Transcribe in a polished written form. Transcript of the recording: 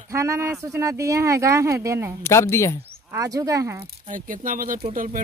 थाना में सूचना दिए हैं, गए हैं देने। कब दिए हैं? आज ही गए हैं। कितना मतलब टोटल?